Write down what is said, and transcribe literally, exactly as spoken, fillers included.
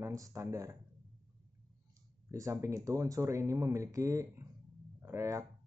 Standar. Di samping itu, unsur ini memiliki.